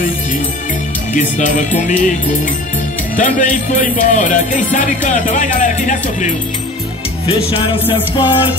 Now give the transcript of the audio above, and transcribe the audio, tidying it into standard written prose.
Que estava comigo também foi embora. Quem sabe canta, vai galera, quem já sofreu. Fecharam-se as portas.